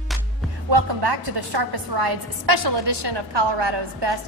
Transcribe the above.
Welcome back to the Sharpest Rides special edition of Colorado's Best.